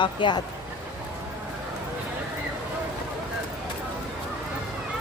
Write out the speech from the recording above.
Akyat.